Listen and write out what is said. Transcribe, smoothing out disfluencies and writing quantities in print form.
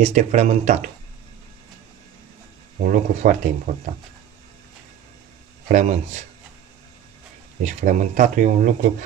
Este frământatul. Un lucru foarte important. Frămânți. Deci frământatul e un lucru.